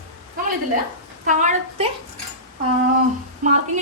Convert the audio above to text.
നമ്മളിതിൽ താഴത്തെ മാർക്കിങ്.